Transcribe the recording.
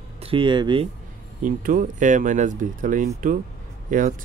Three a b into a minus b। তাহলে into এ হচ্ছে।